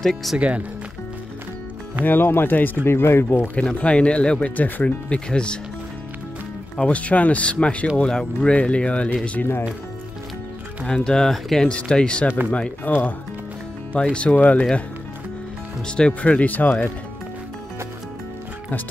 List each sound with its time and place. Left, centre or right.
0.0 s speech: centre
0.4 s speech: right
2.0 s speech: left
3.5 s speech: left
4.6 s speech: left
5.1 s speech: centre
6.9 s speech: left
11.1 s speech: centre; by 14.6 s left
16.0 s speech: left